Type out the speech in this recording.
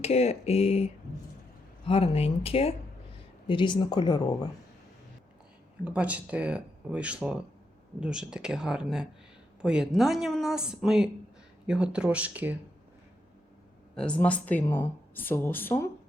І гарненьке, і різнокольорове. Як бачите, вийшло дуже таке гарне поєднання в нас. Ми його трошки змастимо соусом.